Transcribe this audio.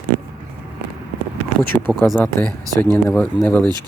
Хочу показати сьогодні невеличкий.